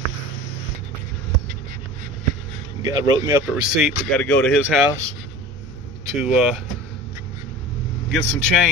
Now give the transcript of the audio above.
Guy wrote me up a receipt. We got to go to his house to get some change.